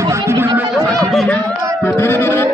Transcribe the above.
साथी भी हम लोग के साथ जुड़ी है। तो धीरे धीरे।